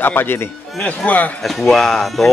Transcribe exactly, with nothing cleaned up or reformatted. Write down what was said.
Apa aja ini? Ini es buah. Es buah. Tuh.